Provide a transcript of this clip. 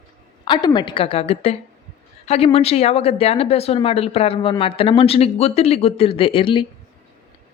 ಆಟೋಮೆಟಿಕ್ಕಾಗಿ ಆಗುತ್ತೆ. ಹಾಗೆ ಮನುಷ್ಯ ಯಾವಾಗ ಧ್ಯಾನಾಭ್ಯಾಸವನ್ನು ಮಾಡಲು ಪ್ರಾರಂಭವನ್ನು ಮಾಡ್ತಾನೆ, ಮನುಷ್ಯನಿಗೆ ಗೊತ್ತಿರಲಿ ಗೊತ್ತಿಲ್ಲದೆ ಇರಲಿ.